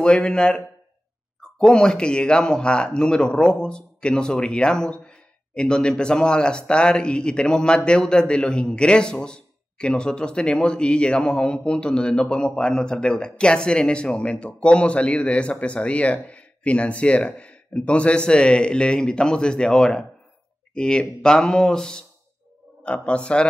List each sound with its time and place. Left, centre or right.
0.0 s speech: centre
1.6 s speech: centre